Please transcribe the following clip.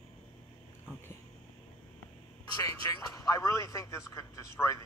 Okay. Changing. I really think this could destroy the